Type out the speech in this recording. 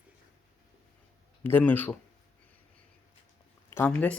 Де мишу? Там десь?